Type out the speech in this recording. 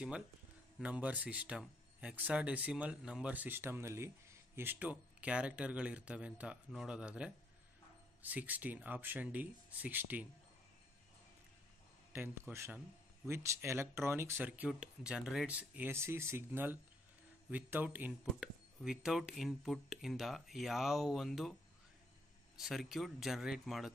Decimal number system. Hexadecimal number ಸಿಸ್ಟಮ್ನಲ್ಲಿ ಎಷ್ಟು ಕ್ಯಾರೆಕ್ಟರ್ಗಳಿರ್ತವೆ ಅಂತ ನೋಡೋದಾದರೆ 16, option D 16. 10th question, which electronic circuit generates AC signal without input? Without input ಇಂದ ಯಾವ ಒಂದು ಸರ್ಕ್ಯೂಟ್ ಜನರೇಟ್ ಮಾಡುತ್ತೆ?